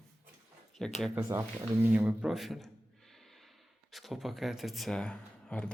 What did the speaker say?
Як я казав, алюмінієвий профіль. Склопакети — це.